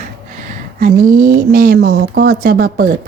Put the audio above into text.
อันนี้แม่หมอก็จะมาเปิด